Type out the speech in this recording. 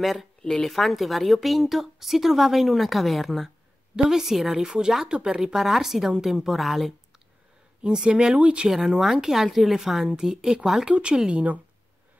L'elefante variopinto si trovava in una caverna, dove si era rifugiato per ripararsi da un temporale. Insieme a lui c'erano anche altri elefanti e qualche uccellino.